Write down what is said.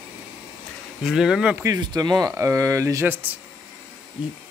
Je lui ai même appris justement les gestes.